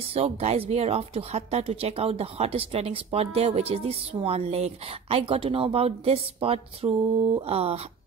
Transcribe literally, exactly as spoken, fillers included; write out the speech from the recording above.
So guys, we are off to Hatta to check out the hottest trending spot there, which is the Swan Lake. I got to know about this spot through uh,